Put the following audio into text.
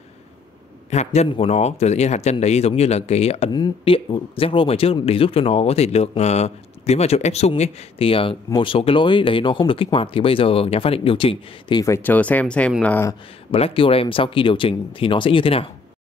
Hạt nhân của nó, kiểu như hạt nhân đấy giống như là cái ấn điện Zekrom ngày trước để giúp cho nó có thể được tiến vào chỗ ép xung ấy, thì một số cái lỗi đấy nó không được kích hoạt, thì bây giờ nhà phát định điều chỉnh thì phải chờ xem là Black Kyurem sau khi điều chỉnh thì nó sẽ như thế nào.